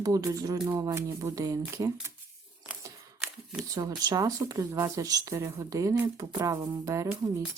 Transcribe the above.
Будуть зруйновані будинки. До цього часу плюс 24 години по правому берегу міста.